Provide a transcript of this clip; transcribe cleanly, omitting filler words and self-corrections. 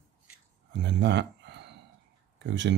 And then that goes in.